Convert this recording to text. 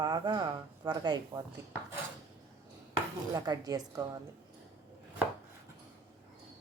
బాగా త్వరగా అయిపోద్ది. ఇలా కట్ చేసుకోవాలి.